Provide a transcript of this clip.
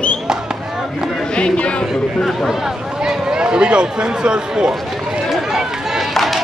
Here we go, 10 serves 4.